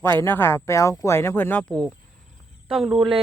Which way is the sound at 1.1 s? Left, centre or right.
Left.